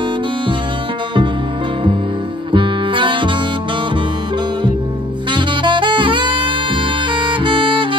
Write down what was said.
(no speech)